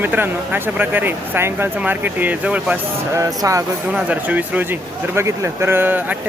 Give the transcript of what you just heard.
मित्रांनो, अशा प्रकारे सायंकाळचं मार्केट हे जवळपास 6 ऑगस्ट 2024 रोजी जर बघितलं तर.